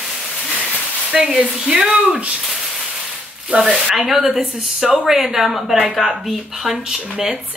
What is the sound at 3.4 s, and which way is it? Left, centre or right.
Speech, right.